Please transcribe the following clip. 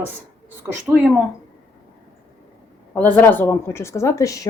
Скуштуємо. Але зразу вам хочу сказати, що